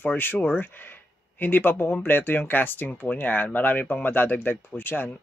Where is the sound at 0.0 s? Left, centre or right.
Left.